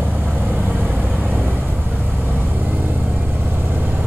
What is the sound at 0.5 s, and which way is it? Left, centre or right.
Vehicle, right.